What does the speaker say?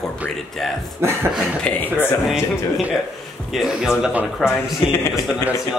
Incorporated death and pain so much into it. Yeah, you'll end up on a crime scene, you'll spend the rest of your